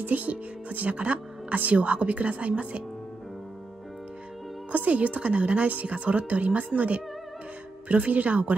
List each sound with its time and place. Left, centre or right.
0.0 s speech: right
4.7 s speech: right
5.9 s speech: right